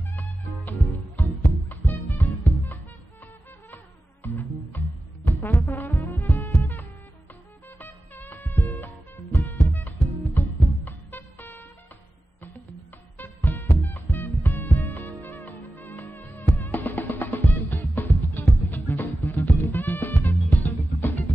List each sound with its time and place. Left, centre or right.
0.1 s music: left
13.2 s music: left